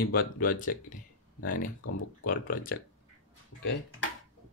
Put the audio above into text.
Buat dua jack nih. Nah, ini combo keluar dua jack. Oke.